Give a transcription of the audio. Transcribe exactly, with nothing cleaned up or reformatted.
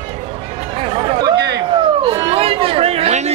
The game.